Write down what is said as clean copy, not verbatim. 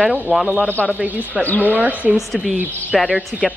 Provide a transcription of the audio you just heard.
I don't want a lot of bottle babies, but more seems to be better to get